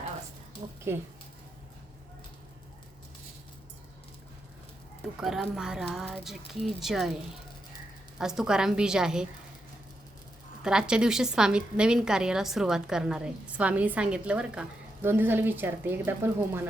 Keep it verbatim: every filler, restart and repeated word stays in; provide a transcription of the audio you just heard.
Okay. Tukaram Maharaj की जय. आज तुकाराम बीज आहे, तर आजच्या दिवशी स्वामी नवीन कार्याला सुरुवात करणार आहे. स्वामींनी सांगितलं बरं का, दोन दिवसाला विचारते, एकदा पण हो म्हणा.